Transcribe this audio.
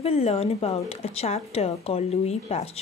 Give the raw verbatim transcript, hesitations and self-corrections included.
We will learn about a chapter called Louis Pasteur.